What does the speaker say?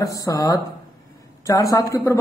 7 4 7 के ऊपर।